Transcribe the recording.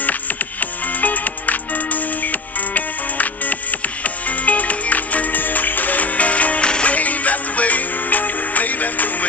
Wave after wave, wave after wave.